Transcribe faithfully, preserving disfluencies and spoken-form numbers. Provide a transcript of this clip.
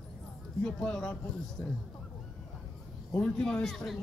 Y yo puedo orar por usted. Por última vez pregunto.